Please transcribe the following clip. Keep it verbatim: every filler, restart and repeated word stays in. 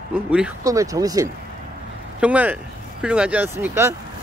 우리 흑곰의 정신 정말 훌륭하지 않습니까?